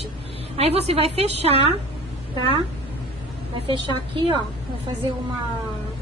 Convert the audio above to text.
Aí você vai fechar, tá? Vai fechar aqui, ó. Vai fazer uma...